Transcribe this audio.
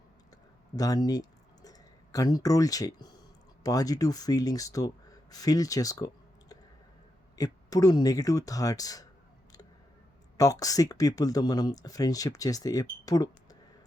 దాన్ని కంట్రోల్ చేయి. Positive ఫీలింగ్స్తో fill చేసుకో. ఎప్పుడు negative thoughts, toxic పీపుల్తో మనం ఫ్రెండ్షిప్ చేస్తే ఎప్పుడు.